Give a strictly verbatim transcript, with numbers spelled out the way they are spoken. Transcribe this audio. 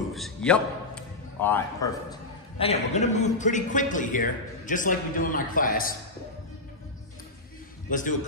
Yep. All right, perfect. Again, we're gonna move pretty quickly here, just like we do in my class. Let's do a